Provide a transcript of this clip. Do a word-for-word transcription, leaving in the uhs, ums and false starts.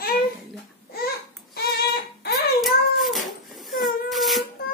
Yeah.